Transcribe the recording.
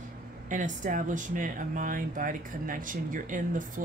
An establishment, a mind-body connection. You're in the flow.